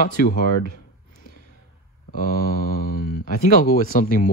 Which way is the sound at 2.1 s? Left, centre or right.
Left.